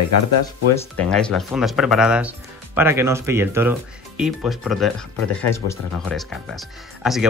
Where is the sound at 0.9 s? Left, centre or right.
Centre.